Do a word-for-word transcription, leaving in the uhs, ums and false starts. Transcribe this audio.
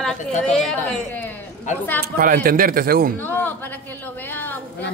Para que vea que... O sea, porque, para entenderte, según. No, para que lo vea usted.